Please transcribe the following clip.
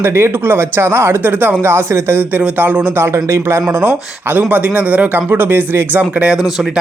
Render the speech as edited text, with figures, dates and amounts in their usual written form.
அந்த டேட்டுக்குள்ளே வச்சாதான் அடுத்தடுத்து அவங்க ஆசிரியர் தகுதி தேர்வு தாள் 1 தாள் 2ஐயும் பிளான் பண்ணணும். அதுவும் பார்த்தீங்கன்னா இந்த தடவை computer based exam கிடையாதுன்னு சொல்லிட்டாங்க.